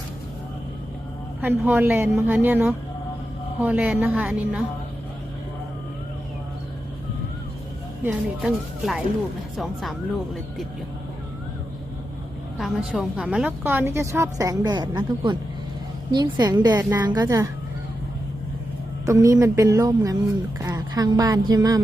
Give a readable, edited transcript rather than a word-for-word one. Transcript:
พันธุ์ฮอลแลนด์มั้งคะเนี่ยเนาะ ฮอลแลนด์นะคะ อันนี้เนาะ เนี่ยนี่ตั้งหลายลูกนะสองสามลูกเลยติดอยู่ พามาชมค่ะมะละกอนี่จะชอบแสงแดดนะทุกคน ยิ่งแสงแดดนางก็จะ ตรงนี้มันเป็นร่มไงมันข้างบ้านใช่ไหม